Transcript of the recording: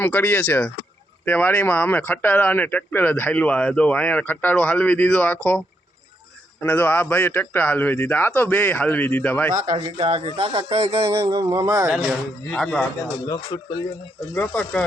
કરીએ છે તે વાડીમાં અમે ખટારા અને ટ્રેક્ટર જ હાલવા. જો અહીંયા ખટારો હાલવી દીધો આખો, અને જો આ ભાઈએ ટ્રેક્ટર હાલવી દીધા. આ તો બે હાલવી દીધા ભાઈ. કાકા કાકા કાકા કઈ કઈ કઈ મમા આગળ આગળ.